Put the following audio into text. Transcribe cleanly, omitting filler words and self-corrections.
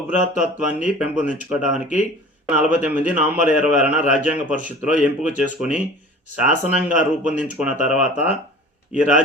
సౌభ్రాతత్వాన్ని పెంపొందించుకోవడానికి 49 నవంబర్ 26న రాజ్యాంగ పరిషత్తులో ఎంపిక చేసుకుని శాసనంగా రూపొందించుకున్న తర్వాత ఈ.